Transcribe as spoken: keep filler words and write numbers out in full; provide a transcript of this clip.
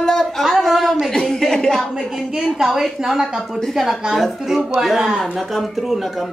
Hata naona umegain gain ka umegain gain ka weight, naona kapotika na come through, bwana. Yeah, man, na come through, na come.